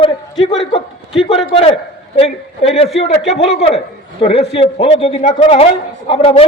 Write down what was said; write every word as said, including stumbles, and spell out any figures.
কি করে কি করে করে এই এই রেশিওটা কে ফলো করে? তো রেশিও ফলো যদি না করা হয়, আমরা বল।